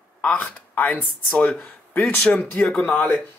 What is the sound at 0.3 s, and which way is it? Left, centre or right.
Speech, left.